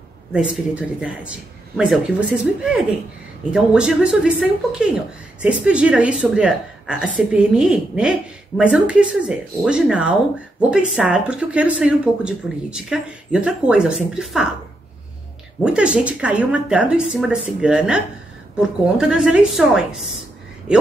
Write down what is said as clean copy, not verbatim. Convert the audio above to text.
Da espiritualidade. Mas é o que vocês me pedem. Então hoje eu resolvi sair um pouquinho. Vocês pediram aí sobre a CPMI, né? Mas eu não quis fazer. Hoje não. Vou pensar, porque eu quero sair um pouco de política. E outra coisa, eu sempre falo. Muita gente caiu matando em cima da cigana por conta das eleições. Eu